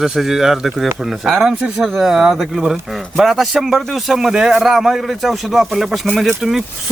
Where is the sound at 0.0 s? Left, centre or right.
Centre.